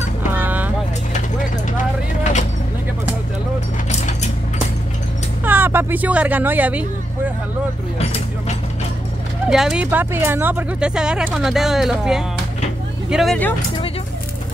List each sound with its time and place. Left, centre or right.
0.3 s vehicle: centre
3.9 s mechanisms: left
5.4 s speech: centre
9.5 s speech: centre